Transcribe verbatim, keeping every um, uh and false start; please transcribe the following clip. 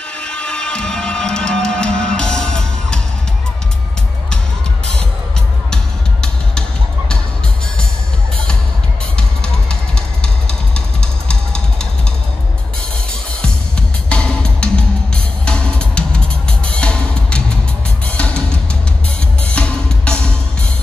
(no speech)